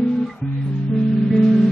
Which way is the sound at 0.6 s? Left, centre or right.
Left.